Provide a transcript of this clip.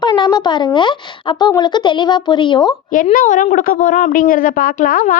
பண்ணாமல் பாருங்கள், அப்போ உங்களுக்கு தெளிவாக புரியும். என்ன உரம் கொடுக்க போகிறோம் அப்படிங்கிறத பார்க்கலாம்.